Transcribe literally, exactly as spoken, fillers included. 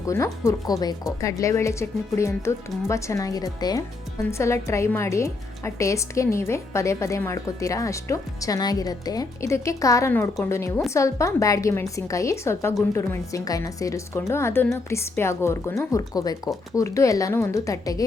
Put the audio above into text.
ಹುರ್ಕೋಬೇಕು. ಕಡಲೆಬೇಳೆ ಚಟ್ನಿ ಪುಡಿ ಅಂತೂ ತುಂಬ ಚೆನ್ನಾಗಿರುತ್ತೆ. ಒಂದ್ಸಲ ಟ್ರೈ ಮಾಡಿ, ಆ ಟೇಸ್ಟ್ಗೆ ನೀವೇ ಪದೇ ಪದೇ ಮಾಡ್ಕೋತೀರಾ, ಅಷ್ಟು ಚೆನ್ನಾಗಿರುತ್ತೆ. ಇದಕ್ಕೆ ಖಾರ ನೋಡಿಕೊಂಡು ನೀವು ಸ್ವಲ್ಪ ಬ್ಯಾಡಗಿ ಮೆಣಸಿನ್ಕಾಯಿ, ಸ್ವಲ್ಪ ಗುಂಟೂರು ಮೆಣಸಿನ್ಕಾಯಿನ ಸೇರಿಸ್ಕೊಂಡು ಅದನ್ನು ಕ್ರಿಸ್ಪಿ ಆಗೋವರೆಗೂ ಹುರ್ಕೋಬೇಕು. ಹುರಿದು ಎಲ್ಲಾನು ಒಂದು ತಟ್ಟೆಗೆ.